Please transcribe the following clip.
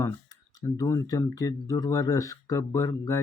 2 चमचे दुर्वारस कपभर गाई.